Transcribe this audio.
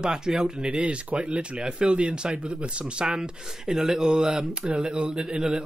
Battery out, and it is quite literally, I filled the inside with some sand in a little